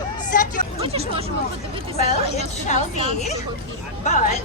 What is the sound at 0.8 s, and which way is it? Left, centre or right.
Speech, centre.